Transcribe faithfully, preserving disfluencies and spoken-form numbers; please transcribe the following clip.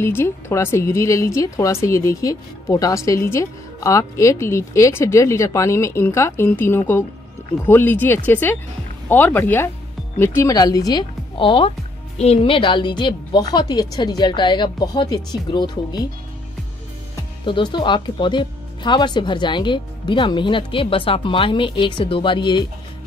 लीजिए, थोड़ा सा यूरिया ले लीजिए, थोड़ा सा ये देखिए पोटाश ले लीजिए। आप एक लीटर एक से डेढ़ लीटर पानी में इनका इन तीनों को घोल लीजिए अच्छे से और बढ़िया मिट्टी में डाल दीजिए और इनमें डाल दीजिए। बहुत ही अच्छा रिजल्ट आएगा, बहुत ही अच्छी ग्रोथ होगी। तो दोस्तों आपके पौधे फ्लावर से भर जाएंगे बिना मेहनत के। बस आप माह में एक से दो बार ये।